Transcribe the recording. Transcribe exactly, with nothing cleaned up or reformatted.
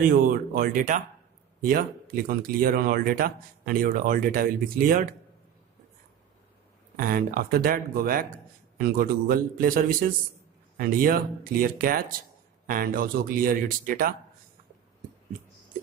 Your all data. Here click on clear on all data and your all data will be cleared. And after that, go back and go to Google Play Services, and here clear cache and also clear its data.